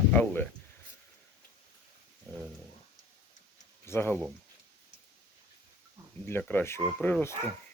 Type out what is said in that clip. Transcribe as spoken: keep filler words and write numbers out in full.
Але е, загалом для кращого приросту.